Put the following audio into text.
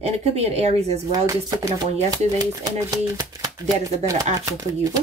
And it could be an Aries as well, just picking up on yesterday's energy. That is a better option for you.